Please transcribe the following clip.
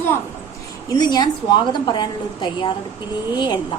സ്വാഗതം. ഇന്ന് ഞാൻ സ്വാഗതം പറയാനുള്ള ഒരു തയ്യാറെടുപ്പിലേ അല്ല.